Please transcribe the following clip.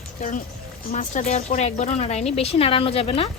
কারণ মাছটা দেওয়ার পরে একবারও নাড়ায়নি, বেশি নাড়ানো যাবে না।